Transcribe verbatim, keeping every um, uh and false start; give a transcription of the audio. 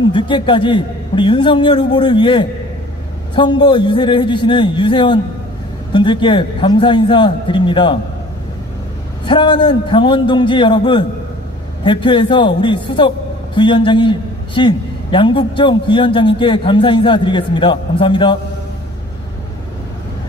늦게까지 우리 윤석열 후보를 위해 선거 유세를 해주시는 유세원 분들께 감사 인사 드립니다. 사랑하는 당원 동지 여러분, 대표해서 우리 수석 부위원장이신 양국종 부위원장님께 감사 인사 드리겠습니다. 감사합니다.